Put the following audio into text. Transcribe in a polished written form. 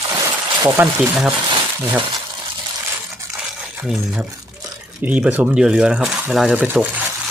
พอปั้นติดนะครับนี่ครับ นี่ครับ วิธีผสมเหยื่อเหลือนะครับ เวลาจะไปตก